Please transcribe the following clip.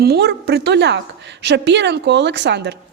Тимур Притуляк, Шапіренко Олександр.